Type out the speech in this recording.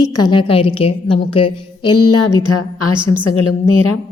ഈ കലാകാരിക്ക് നമുക്ക് എല്ലാവിധ ആശംസകളും നേരാം.